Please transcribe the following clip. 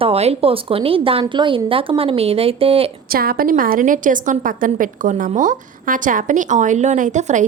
Oil పోసుకొని దాంట్లో ఇందాక మనం ఏదైతే చేపని మ్యారినేట్ చేసుకొని పక్కన పెట్టుకున్నామో ఆ చేపని ఆయిల్లోనైతే ఫ్రై.